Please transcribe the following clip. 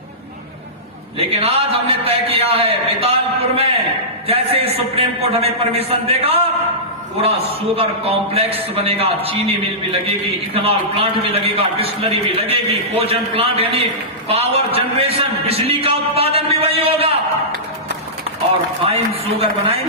लेकिन आज हमने तय किया है, मितालपुर में जैसे ही सुप्रीम कोर्ट हमें परमिशन देगा, पूरा शुगर कॉम्प्लेक्स बनेगा, चीनी मिल भी लगेगी, इथेनॉल प्लांट भी लगेगा, डिस्टिलरी भी लगेगी, कोजन प्लांट यानी पावर जनरेशन, बिजली का उत्पादन भी वही होगा और फाइन शुगर बनाएंगे।